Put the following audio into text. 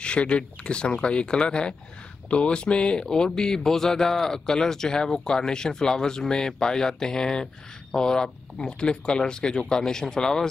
Shaded किस्म का ये कलर है। तो इसमें और भी बहुत ज़्यादा कलर्स जो है वो कार्नेशन फ्लावर्स में पाए जाते हैं और आप मुख्तलिफ़ कलर्स के जो कार्नेशन फ्लावर्स।